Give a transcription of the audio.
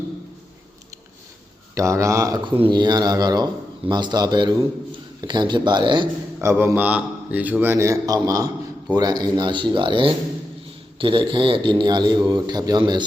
ဒါကအခုမြင်ရတာကတော့ master bedroom အခန်းဖြစ်ပါတယ်။အပေါ်မှာရေချိုးခန်းနဲ့အောက်မှာဘိုးရန်အိမ်သာရှိပါတယ်။ဒီတဲ့အခန်းရဲ့ဒီနေရာလေးကိုထပ်ပြောမယ်။